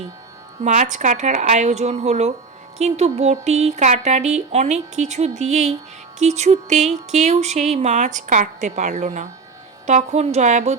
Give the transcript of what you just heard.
মাছ কাটার আয়োজন হলো, কিন্তু বটি কাটারি অনেক কিছু দিয়েই কিছুতেই কেউ সেই মাছ কাটতে পারল না। তখন জয়াবতী।